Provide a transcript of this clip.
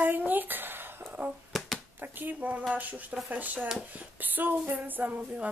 Czajnik, o, taki, bo nasz już trochę się psuł, więc zamówiłam.